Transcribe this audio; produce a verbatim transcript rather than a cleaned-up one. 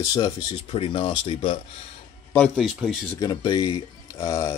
The surface is pretty nasty, but both these pieces are gonna be uh,